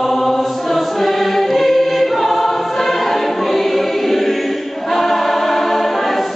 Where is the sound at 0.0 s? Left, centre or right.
Centre.